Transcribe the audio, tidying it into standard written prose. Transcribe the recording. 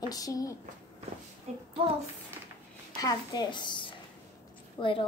And they both have this little.